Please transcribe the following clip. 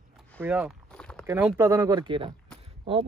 Cuidado, que no es un plátano cualquiera. Vamos.